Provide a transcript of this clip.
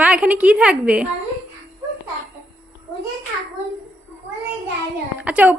মা, এখানে কি থাকবে? আচ্ছা।